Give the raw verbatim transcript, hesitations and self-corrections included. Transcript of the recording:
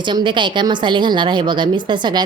त्याच्यामध्ये काय काय मसाले घालणार आहे बघा मी. तर सगळ्यात.